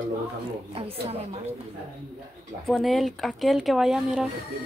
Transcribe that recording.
Avísame, Marta. Pone aquel que vaya a mirar.